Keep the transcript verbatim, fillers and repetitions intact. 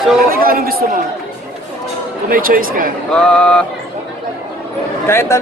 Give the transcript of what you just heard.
So, Pero ikaw, anong gusto mo? Kung may choice ka. Ah, kahit.